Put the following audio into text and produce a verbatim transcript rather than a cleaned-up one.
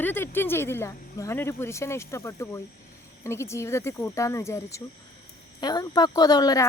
ഒരു തെറ്റും ചെയ്തില്ല. ഞാനൊരു പുരുഷനെ ഇഷ്ടപ്പെട്ടു പോയി. എനിക്ക് ജീവിതത്തിൽ കൂട്ടാമെന്ന് വിചാരിച്ചു. ഞാൻ പക്വത ഉള്ള ഒരാ.